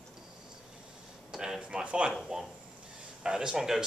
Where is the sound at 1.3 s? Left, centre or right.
Centre.